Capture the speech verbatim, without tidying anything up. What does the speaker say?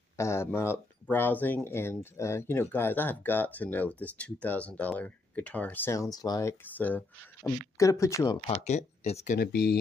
Uh, I'm out browsing, and uh, you know, guys, I have got to know what this two thousand dollar guitar sounds like. So I'm gonna put you in a pocket. It's gonna be